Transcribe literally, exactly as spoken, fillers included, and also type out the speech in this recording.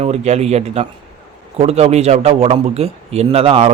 ஒரு கேள்வி கேட்டுட்டான், கொடுக்காப்புளி சாப்பிட்டா உடம்புக்கு என்ன தான் ஆரோக்கியம்?